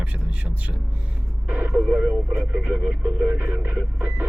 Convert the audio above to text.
73. Pozdrawiam, operator Grzegorz, pozdrawiam 7-3.